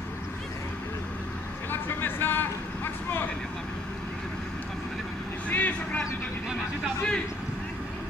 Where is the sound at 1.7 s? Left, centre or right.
Left.